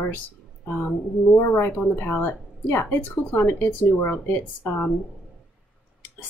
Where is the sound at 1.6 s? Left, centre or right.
Left.